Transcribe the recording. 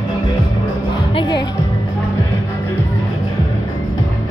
Okay.